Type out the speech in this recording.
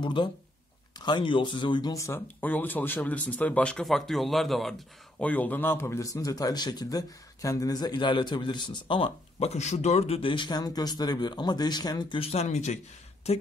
Burada hangi yol size uygunsa o yolu çalışabilirsiniz. Tabii başka farklı yollar da vardır. O yolda ne yapabilirsiniz? Detaylı şekilde kendinize ilerletebilirsiniz. Ama bakın şu dördü değişkenlik gösterebilir ama değişkenlik göstermeyecek. Tek